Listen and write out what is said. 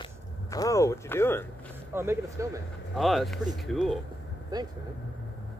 Oh, what you doing? Oh, I'm making a snowman. Oh, that's pretty cool. Thanks, man.